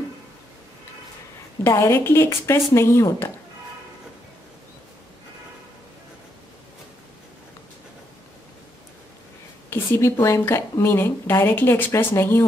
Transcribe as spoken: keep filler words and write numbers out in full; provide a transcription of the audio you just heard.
Directly express नहीं होता। किसी भी पोएम का meaning directly express नहीं।